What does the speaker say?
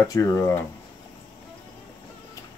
Your